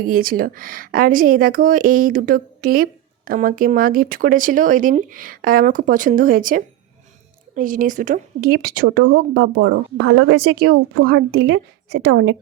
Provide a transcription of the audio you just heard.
গিয়েছিল। আর যে এই দেখো, এই দুটো ক্লিপ আমাকে মা গিফট করেছিল ওই দিন, আর আমার খুব পছন্দ হয়েছে এই জিনিস দুটো। গিফট ছোট হোক বা বড়, ভালোবেসে কেউ উপহার দিলে সেটা অনেক।